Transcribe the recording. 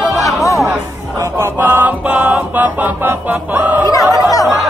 Ako. Pa pa pa pa pa pa pa pa. Ina, ikaw.